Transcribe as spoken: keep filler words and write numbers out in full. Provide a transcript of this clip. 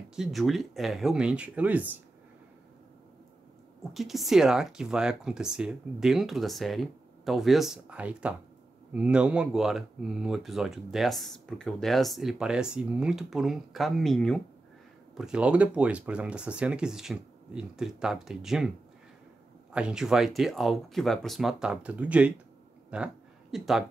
Que Julie é realmente Eloise. O que que será que vai acontecer dentro da série? Talvez, aí que tá, não agora no episódio dez, porque o dez ele parece ir muito por um caminho, porque logo depois, por exemplo, dessa cena que existe entre Tabitha e Jim, a gente vai ter algo que vai aproximar Tabitha do Jade, né? E Tabitha